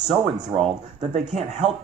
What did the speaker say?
So enthralled that they can't help.